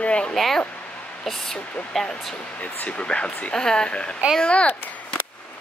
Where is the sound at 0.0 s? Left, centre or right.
Left.